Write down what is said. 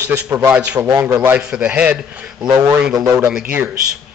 This provides for longer life for the head, lowering the load on the gears.